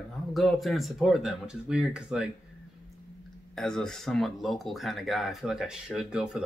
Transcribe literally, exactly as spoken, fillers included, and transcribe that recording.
I'll go up there and support them, which is weird because, like, as a somewhat local kind of guy, I feel like I should go for the